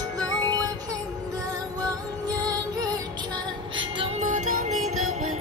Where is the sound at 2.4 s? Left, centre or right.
Centre.